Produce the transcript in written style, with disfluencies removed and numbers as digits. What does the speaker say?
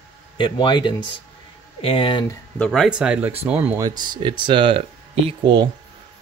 It widens, and the right side looks normal. It's equal.